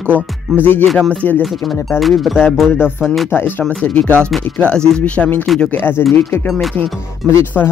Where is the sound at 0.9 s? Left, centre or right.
Centre.